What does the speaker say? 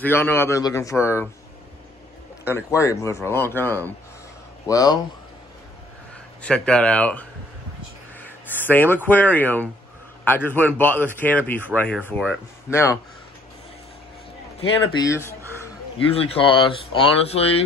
So y'all know I've been looking for an aquarium hood for a long time. Well, check that out. Same aquarium. I just went and bought this canopy right here for it. Now, canopies usually cost, honestly,